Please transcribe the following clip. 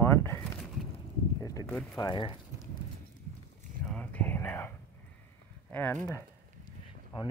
Want just a good fire. Okay, now. And on